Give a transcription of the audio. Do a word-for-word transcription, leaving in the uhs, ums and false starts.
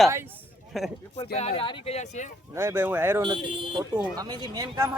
વિપુલભાઈ હારી ગયા છે. નહીં ભાઈ, હું હાર્યો નથી, ખોટું હું. અમે મેન કામ.